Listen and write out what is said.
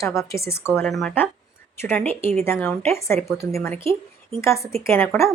Stove off చేసేసుకోవాలన్నమాట. చూడండి, ఈ విధంగా ఉంటే సరిపోతుంది మనకి. ఇంకాస్త తిక్కైనా కూడా.